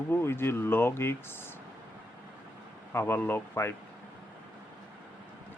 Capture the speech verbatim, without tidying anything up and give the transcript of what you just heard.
ওই যে log x আবার লগ ফাইভ।